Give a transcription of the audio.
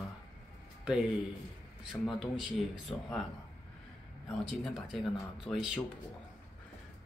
被什么东西损坏了，然后今天把这个呢作为修补。